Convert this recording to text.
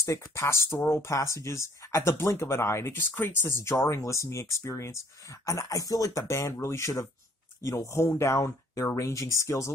Pastoral passages at the blink of an eye, and it just creates this jarring listening experience. And I feel like the band really should have, you know, honed down their arranging skills a